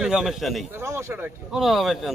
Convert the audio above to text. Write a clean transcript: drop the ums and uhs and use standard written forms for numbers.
সমস্যা নেই। সমস্যাটা কি? কোনো সমস্যা।